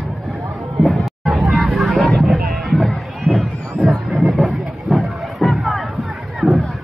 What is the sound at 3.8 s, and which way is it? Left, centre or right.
Train, centre.